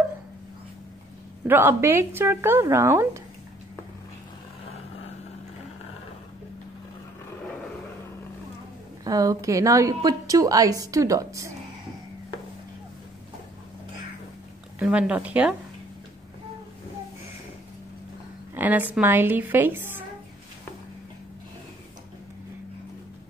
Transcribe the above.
Draw a big circle round. Okay, now you put two eyes, two dots. And one dot here. And a smiley face.